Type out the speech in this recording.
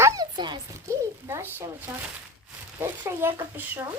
Далі це ось такий дощовичок. Тут ще є капюшон.